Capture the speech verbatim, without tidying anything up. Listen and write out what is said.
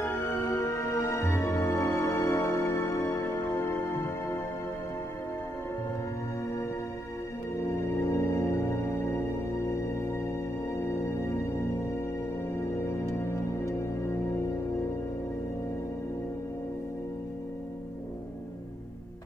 (no speech)